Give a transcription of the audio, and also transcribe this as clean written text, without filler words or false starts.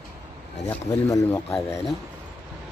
هذا قبل من المقابلة.